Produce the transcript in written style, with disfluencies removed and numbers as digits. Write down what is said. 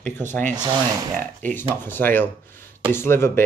Because I ain't selling it yet. It's not for sale. This Sliver.